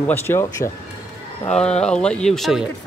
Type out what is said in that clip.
West Yorkshire. I'll let you see it.